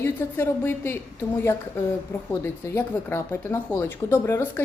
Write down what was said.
Це робити, тому як проходиться, як ви крапаєте на холочку. Добре, розкажіть.